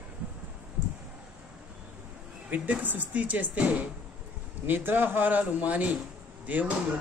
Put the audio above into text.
బిడ్డకు సుస్థి చేస్తే నిద్రాహారాలు మాని దేవుడు.